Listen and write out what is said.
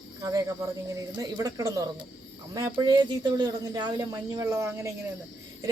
കഥയൊക്കെ പറഞ്ഞിങ്ങനെ ഇരുന്ന് ഇവിടെ കിടന്നുറങ്ങും. അമ്മ അപ്പോഴേ ചീത്ത വിളി തുടങ്ങും, രാവിലെ മഞ്ഞ് വെള്ളം അങ്ങനെ ഇങ്ങനെയെന്ന്.